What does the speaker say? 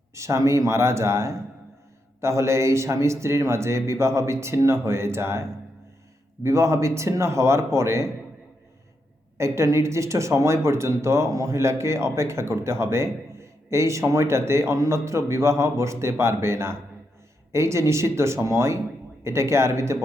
স্বামী মারা যায়, তাহলে এই স্বামী স্ত্রীর মাঝে বিবাহ বিচ্ছিন্ন হয়ে যায়। বিবাহ বিচ্ছিন্ন হওয়ার পরে একটা নির্দিষ্ট সময় পর্যন্ত মহিলাকে অপেক্ষা করতে হবে। এই সময়টাতে অন্যত্র বিবাহ বসতে পারবে না। এই যে নিষিদ্ধ সময়, এটাকে আরবিতে